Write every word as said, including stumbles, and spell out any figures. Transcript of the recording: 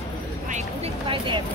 Mày cũng thích vai đẹp.